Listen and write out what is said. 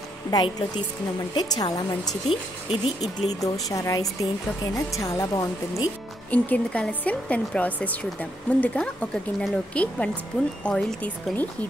డైట్లో తీసుకున్నామంటే చాలా మంచిది. ఇది ఇడ్లీ, దోశ, రైస్ దేంట్లోకైనా చాలా బాగుంటుంది. ఇంకెందుకు ఆలస్యం, దాని ప్రాసెస్ చూద్దాం. ముందుగా ఒక గిన్నెలోకి 1 స్పూన్ ఆయిల్ తీసుకొని హీట్